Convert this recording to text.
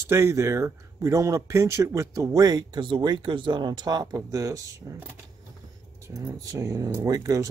Stay there. We don't want to pinch it with the weight because the weight goes down on top of this. So let's see, the weight goes